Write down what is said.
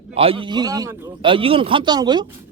이거는 감싸는 거요?